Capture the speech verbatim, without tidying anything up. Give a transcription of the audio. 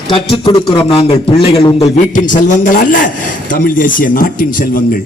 கற்றுக் கொடுக்கிறோம் நாங்கள். பிள்ளைகள் உங்கள் வீட்டின் செல்வங்கள் அல்ல, தமிழ் தேசிய நாட்டின் செல்வங்கள்.